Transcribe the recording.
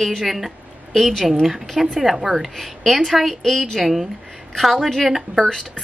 Aging, I can't say that word, Anti-Aging Collagen Burst